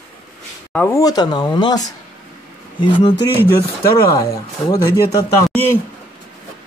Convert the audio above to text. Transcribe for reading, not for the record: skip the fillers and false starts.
А вот она у нас изнутри идет вторая. Вот где-то там.